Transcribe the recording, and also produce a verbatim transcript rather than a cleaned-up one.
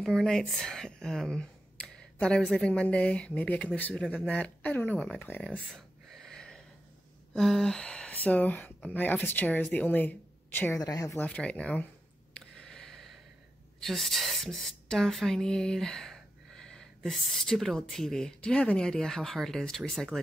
More nights. Um, thought I was leaving Monday. Maybe I can leave sooner than that. I don't know what my plan is. Uh, so my office chair is the only chair that I have left right now. Just some stuff I need. This stupid old T V. Do you have any idea how hard it is to recycle a